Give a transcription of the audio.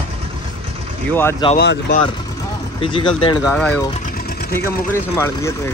यो आज जावा आज बाहर फिजिकल देने जागा यो, ठीक है। मुकरी संभाल लिए तो।